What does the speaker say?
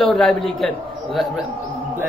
Rabili ke.